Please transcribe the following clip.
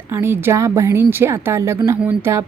आणि ज्या बहिणींचे आता लग्न होऊन त्या.